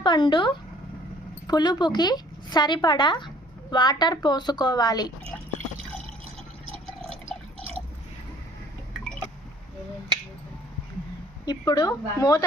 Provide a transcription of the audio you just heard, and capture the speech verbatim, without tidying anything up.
పండు పులుపుకి సరిపడా వాటర్ పోసుకోవాలి. ఇప్పుడు మూత.